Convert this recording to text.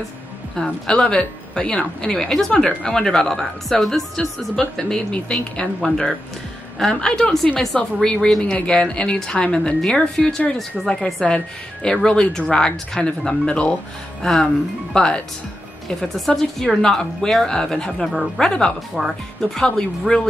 I love it, but you know, anyway, I just wonder. I wonder about all that. So this just is a book that made me think and wonder. I don't see myself rereading again anytime in the near future, just because, like I said, it really dragged kind of in the middle. But if it's a subject you're not aware of and have never read about before, you'll probably really,